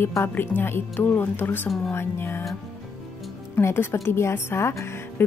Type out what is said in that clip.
Pabriknya itu luntur semuanya. Nah, itu seperti biasa.